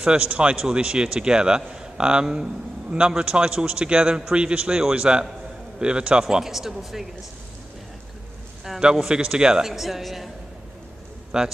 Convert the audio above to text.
First title this year together. Number of titles together previously, or is that a bit of a tough one? I think it's double figures. Yeah. Double figures together? I think so, yeah.